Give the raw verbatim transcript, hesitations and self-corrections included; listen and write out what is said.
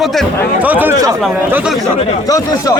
চৌচল্লিশশো, চৌচল্লিশশো, চৌচল্লিশশো।